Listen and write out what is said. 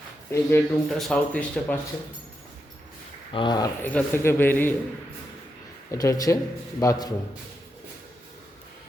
এই বেডরুমটা সাউথ ইস্টে পাচ্ছে। আর এখান থেকে বেরিয়ে এটা হচ্ছে বাথরুম।